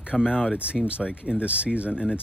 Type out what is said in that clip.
come out, it seems like, in this season, and it's